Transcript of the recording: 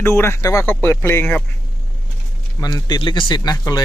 ดูนะ แต่ว่าเขาเปิดเพลงครับ มันติดลิขสิทธิ์นะก็เลย